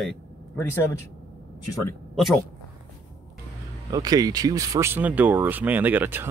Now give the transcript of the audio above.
Ready, Savage? She's ready. Let's roll. Okay, YouTube's first in the doors. Man, they got a ton.